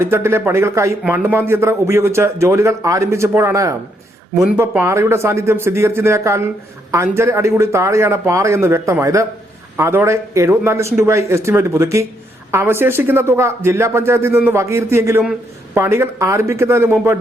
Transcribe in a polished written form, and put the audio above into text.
അടിത്തട്ടിലെ പണികൾക്കായി മണ്ണുമാന്തി യന്ത്രം ഉപയോഗിച്ച് ജോലികൾ ആരംഭിച്ചപ്പോഴാണ് മുൻപ് പാറയുടെ സാന്നിധ്യം സ്ഥിരീകരിച്ചതിനേക്കാൾ 5.5 അടി കൂടി താഴെയാണ് പാറയെന്ന് വ്യക്തമായത്. അതോടെ 74 ലക്ഷം രൂപയായി എസ്റ്റിമേറ്റ് പുതുക്കി. അവശേഷിക്കുന്ന തുക ജില്ലാ പഞ്ചായത്തിൽ നിന്ന് വകയിരുത്തിയെങ്കിലും പണികൾ ആരംഭിക്കുന്നതിന് മുമ്പ്.